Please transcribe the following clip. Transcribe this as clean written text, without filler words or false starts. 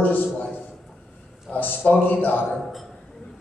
Gorgeous wife, spunky daughter.